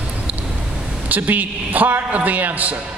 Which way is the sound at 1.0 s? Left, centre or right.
Right.